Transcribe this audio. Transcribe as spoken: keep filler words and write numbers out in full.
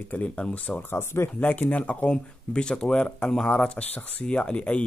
للمستوى الخاص به، لكن أقوم بتطوير المهارات الشخصية لأي.